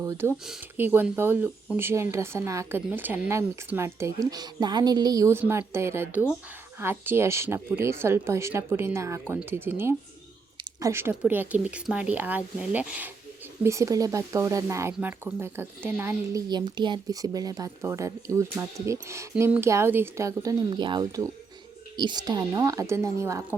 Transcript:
ಈಗ ಒಂದು ಬೌಲ್ ಹುಣಸೆಹಣ್ಣು ರಸನ ಹಾಕಿದ್ಮೇಲೆ ಚೆನ್ನಾಗಿ ಮಿಕ್ಸ್ ಮಾಡ್ತಾಯಿದ್ದೀನಿ. ನಾನಿಲ್ಲಿ ಯೂಸ್ ಮಾಡ್ತಾ ಇರೋದು ಆಚಿ ಅರಿಶಿನ ಪುಡಿ. ಸ್ವಲ್ಪ ಅರಿಶಿನ ಪುಡಿನ ಹಾಕ್ಕೊತಿದ್ದೀನಿ. ಅರಿಶಿನ ಪುಡಿ ಹಾಕಿ ಮಿಕ್ಸ್ ಮಾಡಿ ಆದಮೇಲೆ ಬಿಸಿಬೇಳೆಬಾತ್ ಪೌಡರ್ನ ಆ್ಯಡ್ ಮಾಡ್ಕೊಬೇಕಾಗುತ್ತೆ. ನಾನಿಲ್ಲಿ MTR bisibelebath powder use ಮಾಡ್ತೀವಿ. ನಿಮ್ಗೆ ಯಾವ್ದು ಇಷ್ಟ ಆಗುತ್ತೋ, ನಿಮ್ಗೆ ಯಾವುದು ಇಷ್ಟನೋ ಅದನ್ನು ನೀವು.